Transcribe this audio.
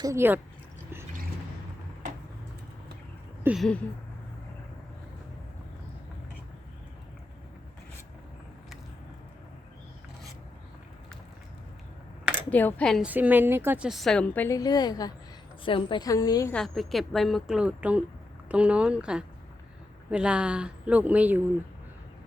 ทุกหยด เดี๋ยวแผ่นซีเมนต์นี่ก็จะเสริมไปเรื่อยๆค่ะ เสริมไปทางนี้ค่ะ ไปเก็บใบมะกรูดตรงโน้นค่ะ เวลาลูกไม่อยู่